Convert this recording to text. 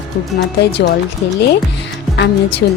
মাথায় জল ঢেলে আমিও চলে।